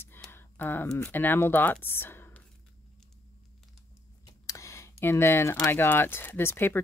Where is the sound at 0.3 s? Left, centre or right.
Left.